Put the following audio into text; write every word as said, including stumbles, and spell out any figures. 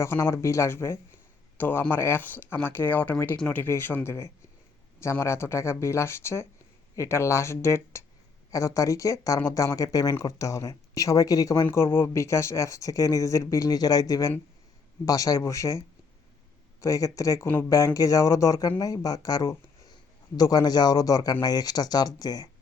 যখন আমার বিল আসবে, তো আমার অ্যাপস আমাকে অটোমেটিক নোটিফিকেশন দেবে যে আমার এত টাকা বিল আসছে, এটা লাস্ট ডেট এত তারিখে, তার মধ্যে আমাকে পেমেন্ট করতে হবে। সবাইকে রিকমেন্ড করব বিকাশ অ্যাপস থেকে নিজেদের বিল নিজেরাই দিবেন বাসায় বসে। তো এক্ষেত্রে কোনো ব্যাংকে যাওয়ারও দরকার নাই বা কারো দোকানে যাওয়ারও দরকার নাই এক্সট্রা চার্জ দিয়ে।